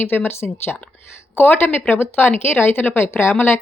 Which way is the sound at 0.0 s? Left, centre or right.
Left.